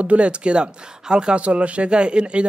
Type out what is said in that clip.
Duleedkeeda, halkaasoo la sheegay in.